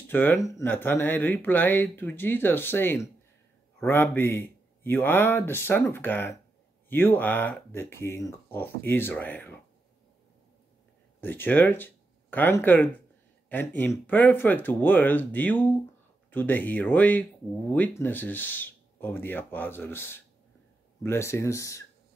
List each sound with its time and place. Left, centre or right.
0.1 s speech: centre
11.1 s speech: centre